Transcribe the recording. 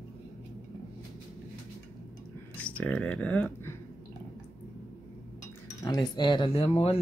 Stir that up. Now let's add a little more